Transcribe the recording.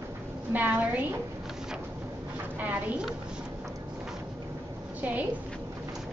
Mallory, Abby, Chase.